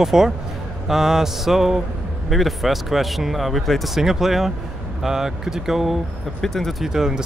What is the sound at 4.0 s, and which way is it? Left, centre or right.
Speech, centre.